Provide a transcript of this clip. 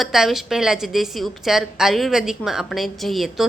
બતાવીશ. પહેલાં જે દેશી ઉપચાર આયુર્વેદિકમાં આપણે જઈએ તો.